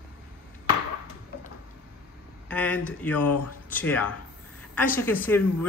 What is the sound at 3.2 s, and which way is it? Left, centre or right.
Speech, left.